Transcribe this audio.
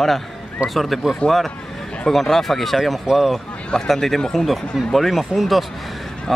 Ahora, por suerte, pude jugar. Fue con Rafa, que ya habíamos jugado bastante tiempo juntos, volvimos juntos.